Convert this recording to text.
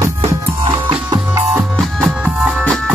(no speech)